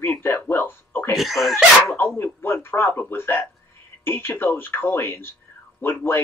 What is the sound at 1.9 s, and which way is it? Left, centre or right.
Speech, left.